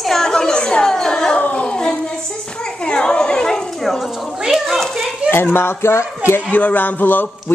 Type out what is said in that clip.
And this is for Eric. Thank you. And Malka, get your envelope.